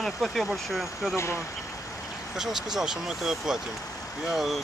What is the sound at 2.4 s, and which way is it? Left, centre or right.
Speech, centre.